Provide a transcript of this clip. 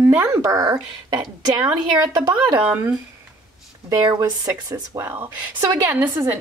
Remember that down here at the bottom, there was 6 as well. So again, this is an